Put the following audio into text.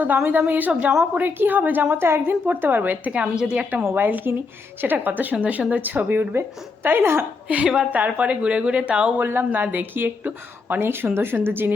দামি দামি এসব জামা পরে কী হবে, জামা তো একদিন পরতে পারবো, এর থেকে আমি যদি একটা মোবাইল কিনি সেটা কত সুন্দর সুন্দর ছবি উঠবে, তাই না? এবার তারপরে ঘুরে ঘুরে তাও বললাম না দেখি একটু, অনেক সুন্দর সুন্দর জিনিস।